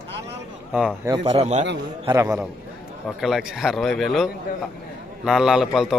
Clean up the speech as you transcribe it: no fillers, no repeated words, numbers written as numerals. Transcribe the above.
ఏం పరమా? అరాం అరాం. 1,60,000, నాలుగు నాలుగు పళ్ళతో.